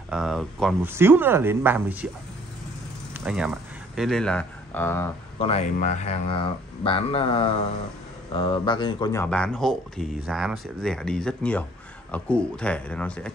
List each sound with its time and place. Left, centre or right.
0.1 s speech: centre
3.3 s speech: centre
5.4 s speech: left; by 13.3 s centre